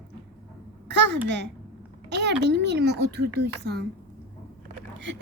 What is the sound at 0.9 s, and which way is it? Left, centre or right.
Speech, right.